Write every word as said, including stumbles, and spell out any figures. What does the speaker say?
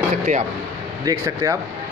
सकते हैं आप, देख सकते हैं आप।